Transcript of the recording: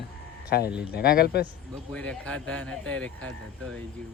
ખાઈ લીધા. કાં કલ્પેશ? બપોરે ખાધા ને અત્યારે ખાધા તો હજુ.